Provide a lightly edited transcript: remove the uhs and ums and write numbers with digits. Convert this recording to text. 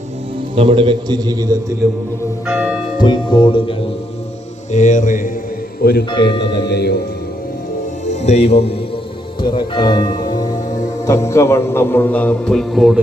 നമ്മുടെ വ്യക്തി ജീവിതത്തിലും പുൽക്കൂടുകൾ ഏറെ ഒരുക്കേണ്ടതല്ലയോ? ദൈവം പിറക്കാൻ തക്കവണ്ണമുള്ള പുൽക്കൂട്.